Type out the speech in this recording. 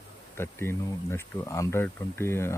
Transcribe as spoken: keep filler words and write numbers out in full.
Thirteen, next Android twenty.